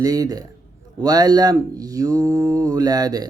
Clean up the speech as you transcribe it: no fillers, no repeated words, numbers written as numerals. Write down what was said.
ওয়ালাম ইউলাদ।